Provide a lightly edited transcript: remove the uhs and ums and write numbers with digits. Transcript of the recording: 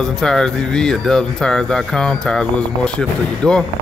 And Tires TV at dubsandtires.com. Tires was more shipped to your door.